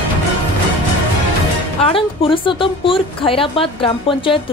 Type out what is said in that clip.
ଆଡ଼ଙ୍ଗ Purushottampur ଖୈରାବାଦ ଗ୍ରାମ panchayat.